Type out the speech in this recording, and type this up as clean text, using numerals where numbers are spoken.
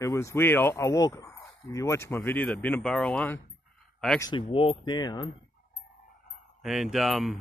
It was weird. I walk. If you watch my video, the Binnaburra one, I actually walked down and